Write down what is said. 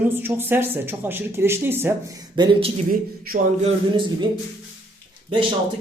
Çok sertse, çok aşırı kireçliyse benimki gibi şu an gördüğünüz gibi 5-6.